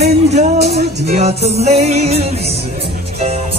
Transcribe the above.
Window, the autumn leaves.